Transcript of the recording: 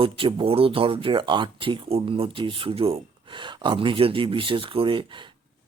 হচ্ছে বড় ধরনের আর্থিক উন্নতির সুযোগ। আপনি যদি বিশেষ করে